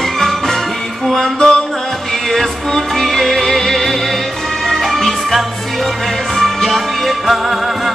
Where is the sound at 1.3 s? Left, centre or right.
Centre.